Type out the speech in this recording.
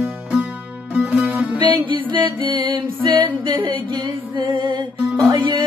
Ben gizledim, sen de gizle. Hayır.